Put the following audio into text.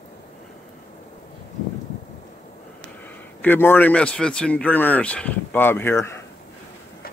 Good morning, Misfits and Dreamers. Bob here.